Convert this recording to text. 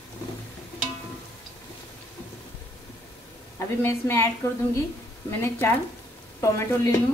अभी मैं इसमें ऐड कर दूंगी, मैंने 4 टोमेटो ले ली।